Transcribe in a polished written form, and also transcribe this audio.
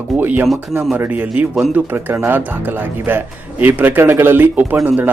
ಹಾಗೂ ಯಮಕನಮರಡಿಯಲ್ಲಿ ಒಂದು ಪ್ರಕರಣ ದಾಖಲಾಗಿವೆ. ಈ ಪ್ರಕರಣಗಳಲ್ಲಿ ಉಪನೋಂದಣಾ.